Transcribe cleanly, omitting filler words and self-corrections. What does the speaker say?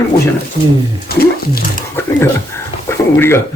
모셔놨지. 그러니까 그럼 우리가.